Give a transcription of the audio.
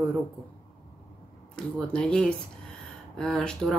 Руку. Вот, надеюсь, что